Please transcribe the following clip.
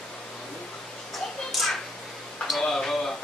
Vai lá, vai lá.